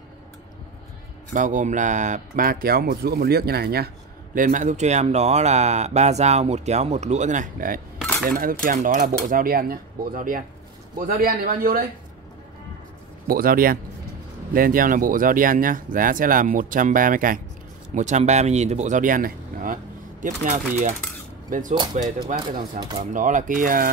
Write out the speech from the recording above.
Bao gồm là ba kéo, một rũa, một liếc như này nhá. Lên mã giúp cho em đó là ba dao, một kéo, một lũa như này. Đấy. Lên mã giúp cho em đó là bộ dao đen nhá, bộ dao đen. Bộ dao đen thì bao nhiêu đấy? Bộ dao đen. Lên cho em là bộ dao đen nhá, giá sẽ là 130 cành. 130.000 cho bộ dao đen này. Đó. Tiếp theo thì bên shop về cho các bác cái dòng sản phẩm đó là cái.